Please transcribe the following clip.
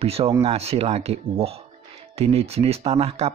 bisa ngasilake uwoh. Dene jinis tanah.